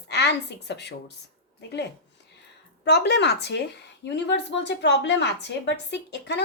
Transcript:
And Six of Swords. দেখলে, problem আছে, universe বলছে প্রবলেম আছে, বাট সিক এখানে।